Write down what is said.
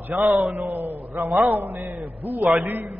जान व रवान बू अली।